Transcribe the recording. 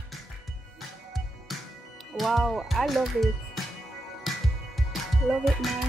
Wow, I love it. Love it, man.